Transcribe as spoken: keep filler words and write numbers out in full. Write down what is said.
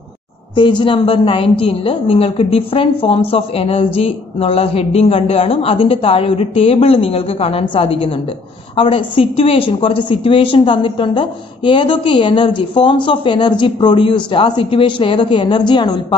Page number നയൻറ്റീനിൽ നിങ്ങൾക്ക് different forms of energy എന്നുള്ള heading കണ്ടു കാണും. അതിന്റെ താഴെ ഒരു ടേബിൾ നിങ്ങൾക്ക് കാണാൻ സാധിക്കുന്നുണ്ട്. അവിടെ സിറ്റുവേഷൻ, കുറച്ച് സിറ്റുവേഷൻ തന്നിട്ടുണ്ട്. ഏതൊക്കെ energy, forms of energy produced, ആ സിറ്റുവേഷനിൽ ഏതൊക്കെ എനർജിയാണ് ഉൽപ്പാദിപ്പിക്കുന്നത്.